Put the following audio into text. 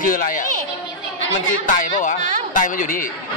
คืออะไรอ่ะ มันคือไตปะวะ ไตมันอยู่นี่